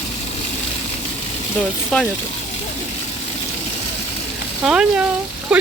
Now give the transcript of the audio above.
Давай, встань тут. Аня, хоч.